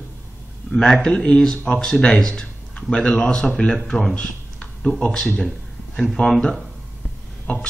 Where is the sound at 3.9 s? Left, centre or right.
Centre.